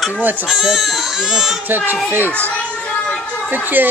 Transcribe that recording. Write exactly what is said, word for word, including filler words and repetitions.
He wants to touch it. He wants to touch your face. Put your